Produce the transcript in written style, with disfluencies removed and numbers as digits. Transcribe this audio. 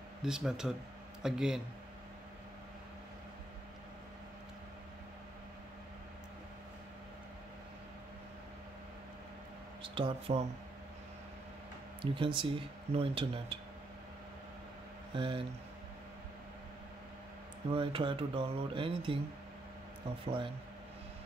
This method again. Start from, you can see no internet, and when I try to download anything offline.